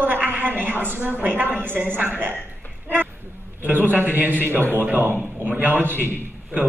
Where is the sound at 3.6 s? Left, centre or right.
Right.